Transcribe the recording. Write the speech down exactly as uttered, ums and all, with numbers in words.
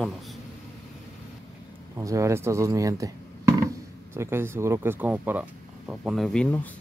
Vámonos. Vamos a llevar estas dos, mi gente. Estoy casi seguro que es como para, para poner vinos.